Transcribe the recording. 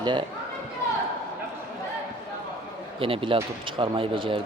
Yine Bilal topu çıkarmayı becerdi.